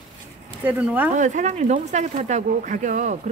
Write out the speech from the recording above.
세르노아? 사장님 너무 싸게 판다고 가격.